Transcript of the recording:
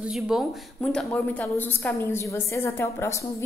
De bom, muito amor, muita luz nos caminhos de vocês. Até o próximo vídeo.